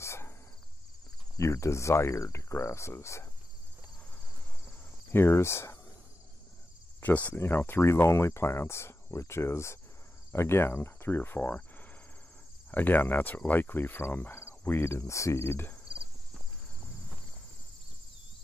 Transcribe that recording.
Your desired grasses. Here's just, three lonely plants, which is, again, three or four. Again, that's likely from weed and seed.